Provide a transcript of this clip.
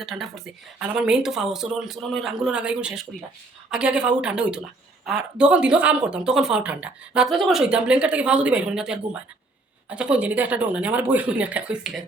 ঠান্ডা পড়ছে। আর আমার মেইন তো ফাও চরণ চরণের আঙ্গুলের আগাইগুলো শেষ করি না, আগে আগে ফাও ঠান্ডা হইতো না। আর যখন দিনও কাম করতাম তখন ফাও ঠান্ডা, রাত্রে যখন শুইতাম ব্ল্যাঙ্কেট থেকে ফাও যদি বাইর করি না তো আর ঘুমায় না। আচ্ছা কোন জানি একটা ডং না আমার বই একটা কইছিলে।